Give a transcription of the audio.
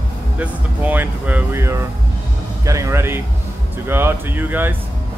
This is the point where we are getting ready to go out to you guys.